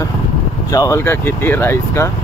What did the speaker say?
चावल का खेती है, राइस का।